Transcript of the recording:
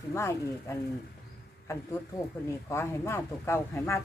สิมาอีกอัน คันจุดธูปคนนี้ขอให้มาตัวเก่าให้มา